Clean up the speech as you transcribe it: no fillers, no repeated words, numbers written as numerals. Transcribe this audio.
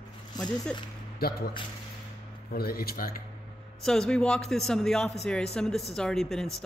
What is it? Ductwork for the HVAC. So as we walk through some of the office areas, some of this has already been installed.